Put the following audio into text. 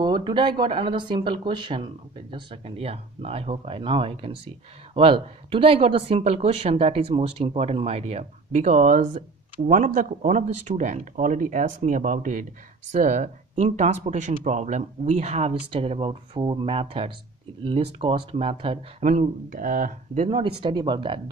Today I got another simple question. Okay, just a second. Yeah, I hope I can see. Well, today I got the simple question that is most important, my dear, because one of the student already asked me about it. Sir, in transportation problem we have studied about four methods: least cost method. I mean, they're not study about that.